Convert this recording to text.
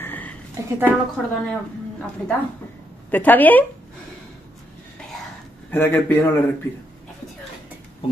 Es que están los cordones apretados. ¿Te está bien? Espera que el pie no le respira. Efectivamente.